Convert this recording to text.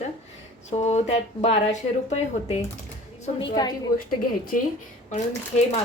So त्यात 1200 रुपये होते. सो मी काय गोष्ट घ्यायची म्हणून हे.